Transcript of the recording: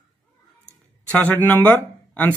66 number.